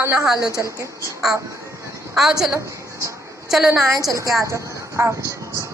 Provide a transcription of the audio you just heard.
नहा लो चल के, आओ आओ, चलो चलो नहाए चल के, आ जाओ, आओ।